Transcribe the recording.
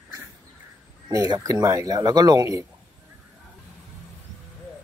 นี่ครับขึ้นมาอีกแล้ว แล้วก็ลงอีก